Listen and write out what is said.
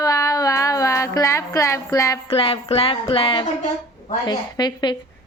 वा वा वा, clap clap clap clap clap clap. Fake fake fake.